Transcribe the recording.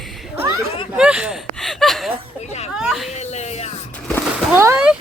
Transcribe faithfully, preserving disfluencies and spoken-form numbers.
โอ้ย